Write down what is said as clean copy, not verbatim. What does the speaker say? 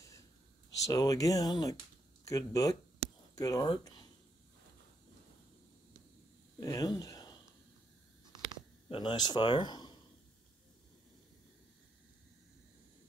So again, a good book, good art, and a nice fire.